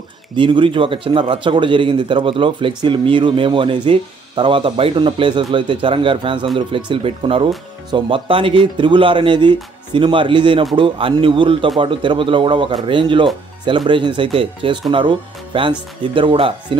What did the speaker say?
దీని గురించి ఒక చిన్న రచ్చ కూడా జరిగింది తిరుపతిలో, ఫ్లెక్సీలు మీరు మేము అనేసి. తర్వాత బయట ఉన్న ప్లేసెస్లో అయితే చరణ్ గారి ఫ్యాన్స్ అందరూ ఫ్లెక్సీలు పెట్టుకున్నారు. సో మొత్తానికి త్రిబుల్ ఆర్ అనేది సినిమా రిలీజ్ అయినప్పుడు అన్ని ఊర్లతో పాటు తిరుపతిలో కూడా ఒక రేంజ్లో సెలబ్రేషన్స్ అయితే చేసుకున్నారు ఫ్యాన్స్ ఇద్దరు కూడా.